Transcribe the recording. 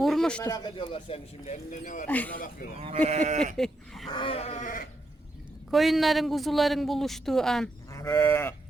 Vurmuştu. Merak ediyorlar seni şimdi. Elinde ne var ona bakıyorlar. Koyunların kuzuların buluştuğu an.